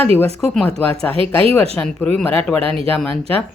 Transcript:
हा दिवस खूप महत्त्वाचा आहे. काही वर्षांपूर्वी मराठवाडा निजामांच्या.